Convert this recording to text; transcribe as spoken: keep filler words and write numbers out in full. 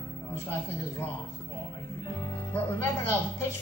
which I think is wrong. But remember now, the pitch.